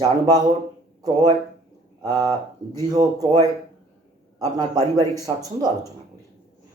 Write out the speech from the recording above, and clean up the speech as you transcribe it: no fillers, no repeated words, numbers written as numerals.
যানবাহন ক্রয়, গৃহ ক্রয়, আপনার পারিবারিক স্বাচ্ছন্দ্য আলোচনা করি।